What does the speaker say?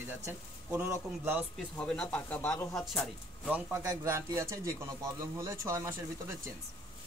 যাচ্ছেন। কোনো রকম ব্লাউজ পিস হবে না, পাকা 12 হাত শাড়ি, রং পাকা গ্যারান্টি আছে, যে কোনো প্রবলেম হলে 6 মাসের ভিতরে চেঞ্জ।